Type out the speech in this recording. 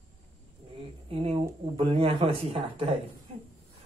Ini ubelnya masih ada ini.